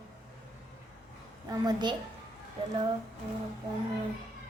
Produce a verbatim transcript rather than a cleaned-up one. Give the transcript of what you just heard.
यामध्ये याला four upon one.